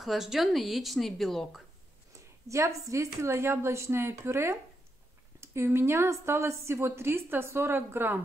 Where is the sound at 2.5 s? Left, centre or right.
Right.